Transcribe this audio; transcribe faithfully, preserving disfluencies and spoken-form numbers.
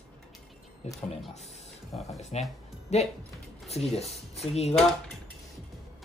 で、止めます。こんな感じですね。で、次です。次が、